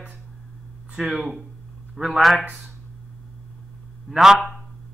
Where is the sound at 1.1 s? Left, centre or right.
Right.